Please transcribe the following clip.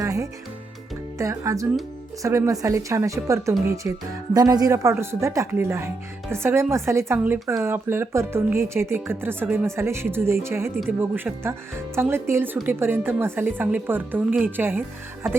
आहे. तर अजून सगळे मसाले छान असे परतवून घ्यायचे आहेत. धनाजिरा पावडरसुद्धा टाकलेला आहे. तर सगळे मसाले चांगले आपल्याला परतवून घ्यायचे आहेत. एकत्र सगळे मसाले शिजू द्यायचे आहेत. इथे बघू शकता, चांगले तेल सुटेपर्यंत मसाले चांगले परतवून घ्यायचे आहेत. आता.